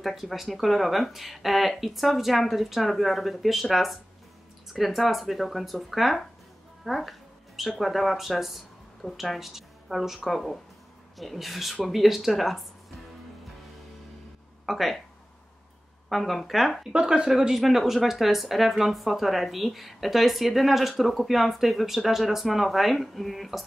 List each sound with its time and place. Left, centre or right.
0.0 s a woman's voice: centre
14.7 s a woman's voice: centre
16.1 s a woman's voice: centre
16.9 s speech: centre
17.3 s a woman's voice: centre